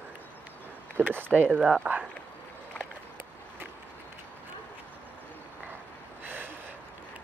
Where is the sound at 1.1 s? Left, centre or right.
Right.